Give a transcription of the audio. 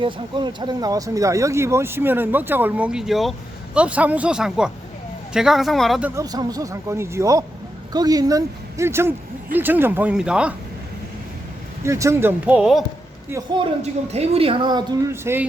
상권을 촬영 나왔습니다. 여기 보시면은 먹자골목이죠. 업사무소 상권. 제가 항상 말하던 업사무소 상권이지요. 거기 있는 1층 점포입니다. 1층 점포. 이 홀은 지금 테이블이 하나, 둘, 셋,